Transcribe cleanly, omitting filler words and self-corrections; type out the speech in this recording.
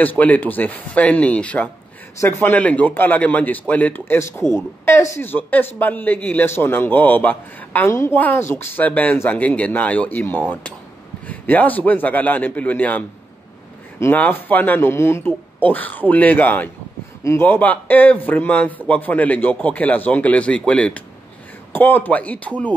Izikweletu zefurniture, sekufanele ngiyoqala ke manje isikweletu esikhulu esibalulekile sona, ngoba angikwazi ukusebenza ngingenayo imoto. Yazi kwenzakalani empilweni yami? Ngafana nomuntu ohlulekayo, ngoba every month kwakufanele ngiyokhokhela zonke lezi zikweletu, kodwa ithuluzi.